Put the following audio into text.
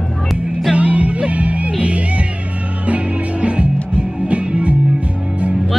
Don't me.